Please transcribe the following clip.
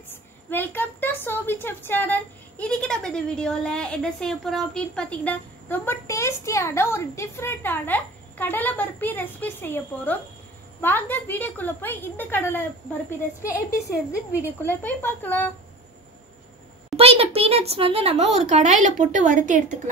Welcome to Somi chef channel. இன்னைக்கு நம்ம இந்த வீடியோவில் என்ன செய்ய போகிறோம் அப்படின்னு பார்த்தீங்கன்னா, ரொம்ப டேஸ்டியான ஒரு டிஃப்ரெண்டான கடலை பருப்பி ரெசிபி செய்ய போகிறோம். வாங்க வீடியோக்குள்ளே போய் இந்த கடலை பருப்பி ரெசிபி எப்படி செய்யறதுன்னு வீடியோக்குள்ளே போய் பார்க்கலாம். இப்போ இந்த பீனட்ஸ் வந்து நம்ம ஒரு கடாயில் போட்டு வறுத்து எடுத்துக்கலாம்.